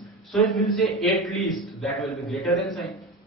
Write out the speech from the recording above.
So if we'll say at least, that will be greater than sign.